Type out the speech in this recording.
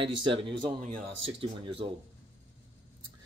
97. He was only 61 years old.